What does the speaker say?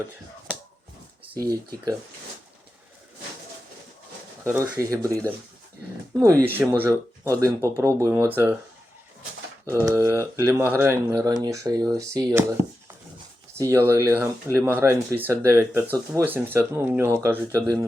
Сіє тільки хороші гібриди. Ну і ще, може, один попробуємо. Це Лімагрейн, ми раніше його сіяли. Сіяли Лімагрейн 59580, ну, в нього, кажуть, один.